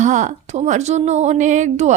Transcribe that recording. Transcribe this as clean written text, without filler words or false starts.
তোমার জন্য অনেক দোয়া।